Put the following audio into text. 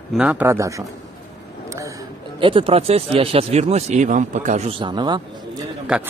на продажу. Этот процесс я сейчас вернусь и вам покажу заново, как.